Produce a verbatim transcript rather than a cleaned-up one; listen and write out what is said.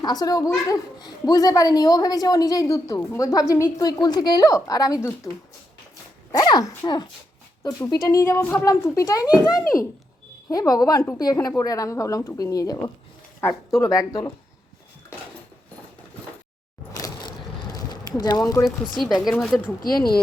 আসলে ও বুঝতে বুঝতে পারেনি, ও ভেবেছে ও নিজেই দুত্তু, ভাবছে মৃত্যু এই কুল থেকে এলো আর আমি দুত্তু, তাই না? হ্যাঁ, তো টুপিটা নিয়ে যাবো ভাবলাম, টুপিটাই নিয়ে যায়নি। হে ভগবান, টুপি এখানে পড়ে, আর আমি ভাবলাম টুপি নিয়ে যাব। আর তোলো ব্যাগ তোলো, যেমন করে খুশি ব্যাগের মধ্যে ঢুকিয়ে নিয়ে।